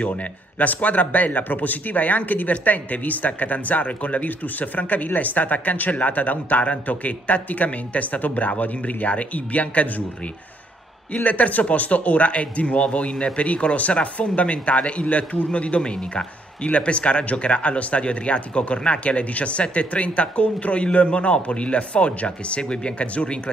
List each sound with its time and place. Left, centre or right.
0.2 s speech: left
11.1 s speech: left
15.8 s speech: left
16.6 s speech: left
17.2 s speech: left
17.5 s speech: left